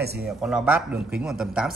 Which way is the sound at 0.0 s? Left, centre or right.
Right.